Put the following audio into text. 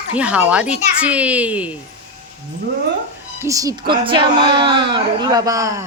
কি হাওয়া দিচ্ছে, কি শীত করছে আমার, ওরে বাবা।